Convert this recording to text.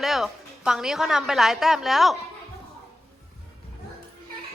เร็ว ฝั่งนี้เขานำไปหลายแต้มแล้ว